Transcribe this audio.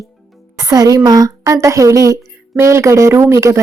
ಸರಿಮಾ ಅಂತ ಹೇಳಿ ಮೇಲ್ಗಡೆ ರೂಮಿಗೆ.